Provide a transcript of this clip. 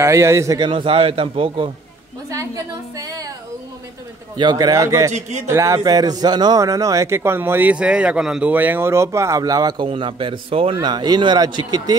Ella dice que no sabe tampoco. O sea, es que no sé, un momento me tocó. Yo creo que la persona... No, es que cuando dice ella, cuando anduvo allá en Europa, hablaba con una persona y no era chiquitito.